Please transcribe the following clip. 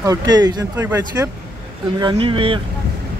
Oké, we zijn terug bij het schip en we gaan nu weer.